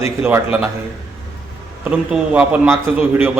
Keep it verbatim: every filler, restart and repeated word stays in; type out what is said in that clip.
देखील वाटला नाही. परंतु आपण मागचा जो व्हिडिओ.